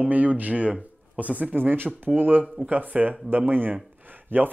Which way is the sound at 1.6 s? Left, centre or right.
Right.